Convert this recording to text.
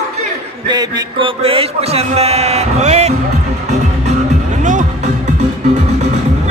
Baby को बेश पसंद है। ओए नुन्नू।